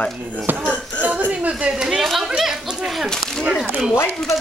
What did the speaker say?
No, let me move there, David. Over there. Look at him. Been waiting for.